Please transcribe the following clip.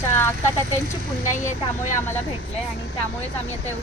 अक्का तात्यांची पुण्याई आहे, त्यामुळे आम्हाला भेटलंय आणि त्यामुळेच आम्ही आता.